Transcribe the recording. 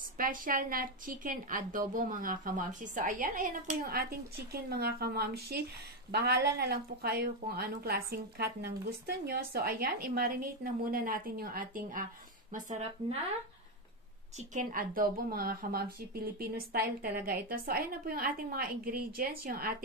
Special na chicken adobo, mga kamamshi. So ayan na po yung ating chicken, mga kamamshi. Bahala na lang po kayo kung anong klaseng cut ng gusto nyo. So ayan, i-marinate na muna natin yung ating masarap na chicken adobo, mga kamamshi. Filipino style talaga ito. So ayan na po yung ating mga ingredients, yung ating